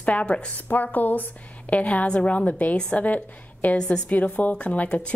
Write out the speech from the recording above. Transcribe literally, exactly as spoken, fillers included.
Fabric sparkles. It has around the base of it is this beautiful kind of like a two.